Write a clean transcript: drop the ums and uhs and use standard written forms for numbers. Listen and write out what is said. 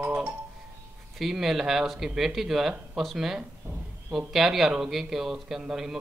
Female है उसकी बेटी जो है उसमें वो कैरियर होगी कि उसके अंदर।